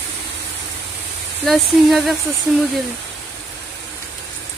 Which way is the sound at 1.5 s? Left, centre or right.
Centre.